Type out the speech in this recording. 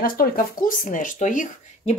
Настолько вкусные, что их не